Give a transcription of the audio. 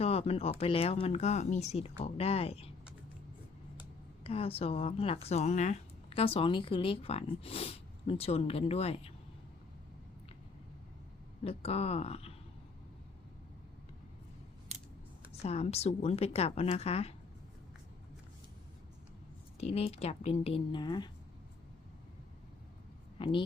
อบมันออกไปแล้วมันก็มีสิทธิ์ออกได้ 92 หลัก2นะ 92 นี่คือเลขฝัน มันชนกันด้วย แล้วก็ 30 ไปกลับเอานะคะ ที่เลขจับเด่นๆนะ อันนี้